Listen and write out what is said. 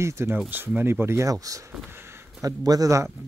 The notes from anybody else. And whether that